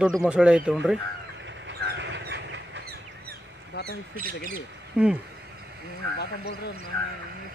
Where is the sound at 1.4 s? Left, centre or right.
Right.